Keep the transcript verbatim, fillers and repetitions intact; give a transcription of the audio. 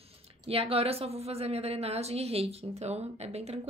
E agora eu só vou fazer a minha drenagem e reiki, então é bem tranquilo.